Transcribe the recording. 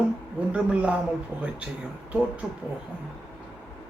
ஒன்றுமில்லாமல் போகச் செய்யும், தோற்று போகும்.